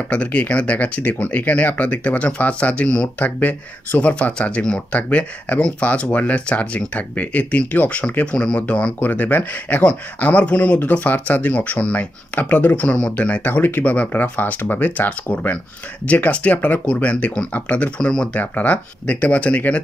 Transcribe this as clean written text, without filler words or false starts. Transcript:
আপনাদেরকে এখানে দেখাচ্ছি। দেখুন, এখানে আপনারা দেখতে পাচ্ছেন fast charging mode থাকবে, super fast charging mode থাকবে এবং fast wireless charging থাকবে। এই তিনটি অপশনকে ফোনের মধ্যে অন করে দেবেন। এখন আমার ফোনের মধ্যে তো fast charging option নাই, আপনাদেরও ফোনের মধ্যে নাই, তাহলে কিভাবে আপনারা ফাস্টভাবে চার্জ করবেন? যে কাজটি আপনারা করবেন, দেখুন আপনাদের ফোনের মধ্যে আপনারা দেখতে পাচ্ছেন এখানে